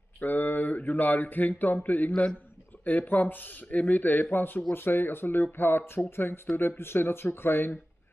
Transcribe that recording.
United Kingdom, det er England. Abrams, M1 Abrams USA, og så Leopard 2 tanks, det er dem, de sender til Ukraine.